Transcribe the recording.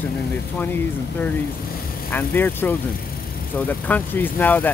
In their 20s and 30s and their children. So the countries now that